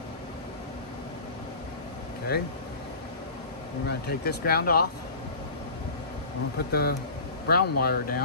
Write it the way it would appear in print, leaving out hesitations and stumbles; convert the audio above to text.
Okay, we're going to take this ground off. I'm going to put the brown wire down.